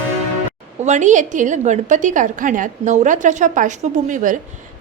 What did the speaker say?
वणी येथील गणपती कारखान्यात नवरात्राच्या पार्श्वभूमीवर.